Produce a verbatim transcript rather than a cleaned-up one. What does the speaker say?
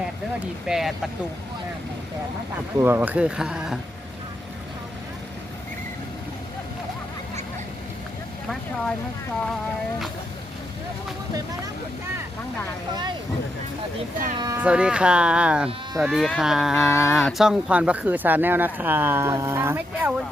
ดเด้อดีแปดประตูน้ำดีแปดมาตาม กูบอกว่าคือค่ะ มาซอยมาซอย ตั้งใด สวัสดีค่ะ สวัสดีค่ะ สวัสดีค่ะ ช่องพรพระคือ Channel นะคะ ไม่แก้ว.